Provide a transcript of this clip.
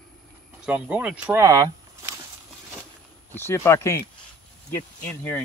So I'm going to try to see if I can't get in here.